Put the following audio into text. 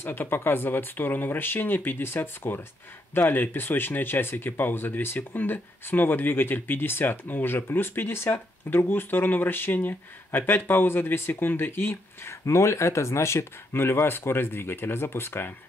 Это показывает сторону вращения, 50 скорость. Далее песочные часики, пауза 2 секунды. Снова двигатель 50, но уже плюс 50 в другую сторону вращения. Опять пауза 2 секунды и 0, это значит нулевая скорость двигателя. Запускаем.